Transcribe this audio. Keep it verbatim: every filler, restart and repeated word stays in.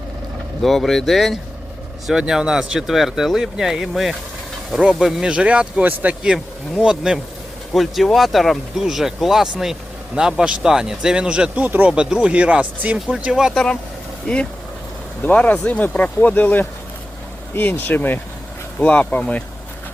Добрий день. Сьогодні у нас четверте липня, і ми робимо міжрядку ось таким модним культиватором, дуже класний на баштані. Це він уже тут робить другий раз цим культиватором. І два рази ми проходили іншими лапами.